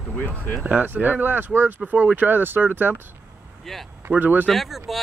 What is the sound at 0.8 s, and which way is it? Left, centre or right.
Speech, right.